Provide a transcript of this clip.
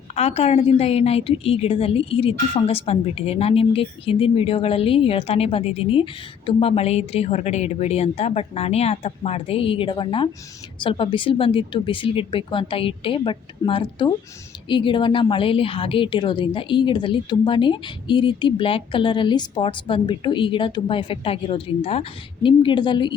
ಆ ಕಾರಣದಿಂದ ಏನಾಯಿತು, ಈ ಗಿಡದಲ್ಲಿ ಈ ರೀತಿ ಫಂಗಸ್ ಬಂದುಬಿಟ್ಟಿದೆ. ನಾನು ನಿಮಗೆ ಹಿಂದಿನ ವೀಡಿಯೋಗಳಲ್ಲಿ ಹೇಳ್ತಾನೆ ಬಂದಿದ್ದೀನಿ, ತುಂಬ ಮಳೆ ಇದ್ದರೆ ಹೊರಗಡೆ ಇಡಬೇಡಿ ಅಂತ. ಬಟ್ ನಾನೇ ಆ ತಪ್ಪು ಮಾಡಿದೆ. ಈ ಗಿಡವನ್ನು ಸ್ವಲ್ಪ ಬಿಸಿಲು ಬಂದಿತ್ತು, ಬಿಸಿಲಿಗೆ ಇಡಬೇಕು ಅಂತ ಇಟ್ಟೆ. ಬಟ್ ಮರೆತು ಈ ಗಿಡವನ್ನು ಮಳೆಯಲ್ಲಿ ಹಾಗೆ ಇಟ್ಟಿರೋದ್ರಿಂದ ಈ ಗಿಡದಲ್ಲಿ ತುಂಬಾ ಈ ರೀತಿ ಬ್ಲ್ಯಾಕ್ ಕಲರಲ್ಲಿ ಸ್ಪಾಟ್ಸ್ ಬಂದುಬಿಟ್ಟು ಈ ಗಿಡ ತುಂಬ ಎಫೆಕ್ಟ್ ಆಗಿರೋದ್ರಿಂದ ನಿಮ್ಮ ಗಿಡದಲ್ಲೂ.